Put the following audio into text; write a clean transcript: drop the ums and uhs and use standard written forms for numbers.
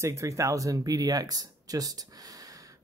SIG 3000 BDX just